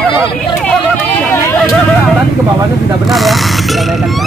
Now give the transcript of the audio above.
Tadi ke bawahnya sudah benar ya. Kita naikkan ke